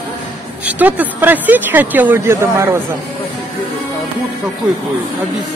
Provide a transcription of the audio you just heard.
Что ты спросить хотел у Деда Мороза? А год какой будет? Объясни.